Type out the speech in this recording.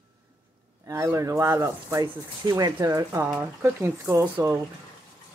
And I learned a lot about spices. He went to cooking school, so.